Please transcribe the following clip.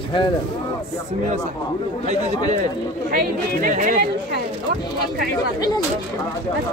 شحال؟ 600 صح. حيدي لك على هذه. حيدي لك على اللحم.